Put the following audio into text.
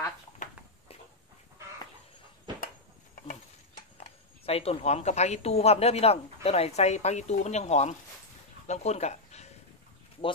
ใส่ต้นหอมกับผักอีตู่พร้อมเด้อพี่น้อง แต่หน่อยใส่ผักอีตู่มันยังหอม ลางคนก็บ่